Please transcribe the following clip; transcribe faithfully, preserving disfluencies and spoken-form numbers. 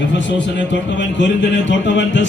എഫെസോസിനെ തൊട്ടവൻ, കൊരിന്തിനെ തൊട്ടവൻ.